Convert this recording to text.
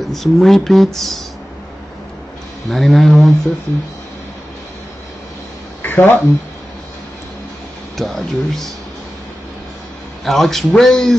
Getting some repeats. 99 150. Cotton. Dodgers. Alex Reyes.